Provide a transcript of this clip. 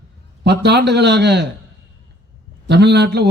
10 ஆண்டுகளாக தமிழ்நாட்டில்.